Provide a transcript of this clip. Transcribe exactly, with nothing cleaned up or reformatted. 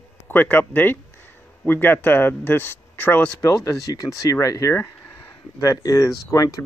Quick update. We've got uh, this trellis built, as you can see right here, that is going to